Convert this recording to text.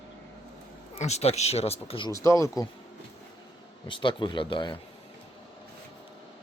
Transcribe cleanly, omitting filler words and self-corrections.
Ось так ще раз покажу здалеку. Ось так виглядає.